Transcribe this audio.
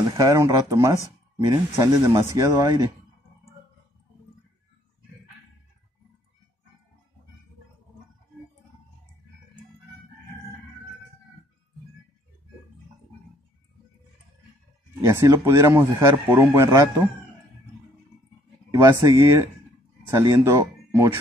Dejar un rato más. Miren, sale demasiado aire. Y así lo pudiéramos dejar por un buen rato y va a seguir saliendo mucho.